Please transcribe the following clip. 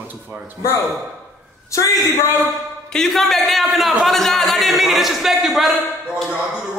Too far. Bro, Treasy, bro. Can you come back down? Can I apologize? I didn't mean to disrespect you, brother. Bro, y'all do the